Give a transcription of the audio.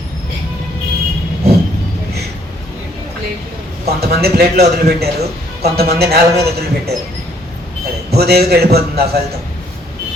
కొంతమంది ప్లేట్లో వదిలిపెట్టారు, కొంతమంది నేల మీద వదిలిపెట్టారు. అదే భూదేవికి వెళ్ళిపోతుంది ఆ ఫలితం.